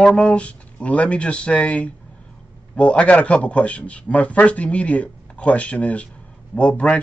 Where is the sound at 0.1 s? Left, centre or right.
Left.